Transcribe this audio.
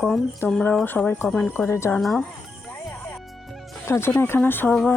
তোমরাও সবাই কমেন্ট করে জানাও। তার জন্য এখানে সবাই।